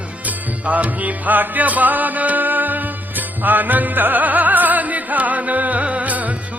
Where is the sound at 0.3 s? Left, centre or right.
Right.